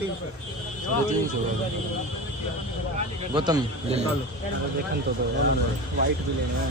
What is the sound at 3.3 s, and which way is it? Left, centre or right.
Speech, centre.